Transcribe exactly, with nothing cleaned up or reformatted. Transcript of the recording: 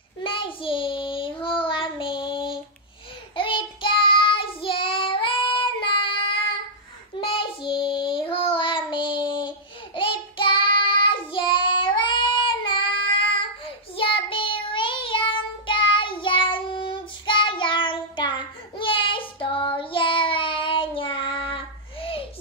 Mezi holami lipka zelená, mezi holami lipka zelená, zabili Janka, Janička, Janka, město jelenia.